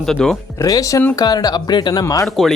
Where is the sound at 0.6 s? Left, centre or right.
Left.